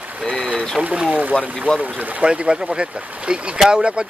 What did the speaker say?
Son como 44 posetas. 44 posetas. ¿Y cada una cuánto?